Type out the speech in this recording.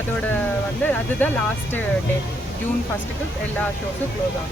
அதோட வந்து அதுதான் last date. June 1க்கு எல்லா ஷோஸும் க்ளோஸ் ஆகும்.